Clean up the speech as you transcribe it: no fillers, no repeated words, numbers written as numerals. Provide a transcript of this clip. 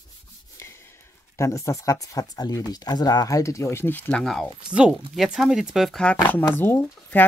Dann ist das ratzfatz erledigt. Also da haltet ihr euch nicht lange auf. So, jetzt haben wir die 12 Karten schon mal so fertig.